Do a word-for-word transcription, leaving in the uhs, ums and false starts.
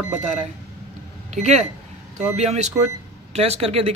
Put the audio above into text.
बता रहा है, ठीक है। तो अभी हम इसको ट्रेस करके दिखा।